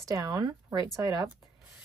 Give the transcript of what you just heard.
Down, right side up.